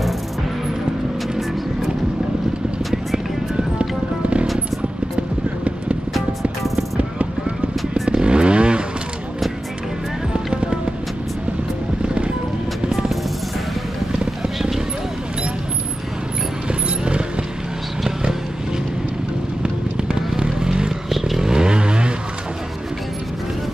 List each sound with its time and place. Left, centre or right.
3.5 s music: right
6.6 s music: centre
8.1 s vehicle: centre
10.3 s music: centre
12.9 s vehicle: centre
16.6 s mechanisms: right
19.6 s vehicle: centre